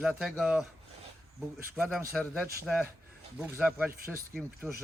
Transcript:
Dlatego składam serdeczne Bóg zapłać wszystkim, którzy